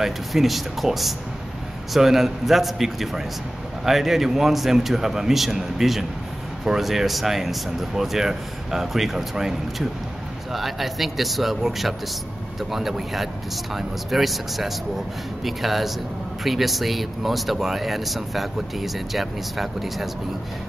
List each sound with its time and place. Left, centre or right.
0.0 s speech: centre